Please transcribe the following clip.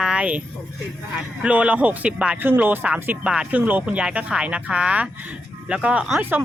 ย 60 บาท โลละ60 บาท ครึ่งโล30 บาท ครึ่งโลคุณยายก็ขายนะคะ แล้วก็อ้อยส้ม